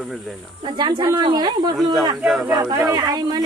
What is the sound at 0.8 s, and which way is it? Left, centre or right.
Speech, right.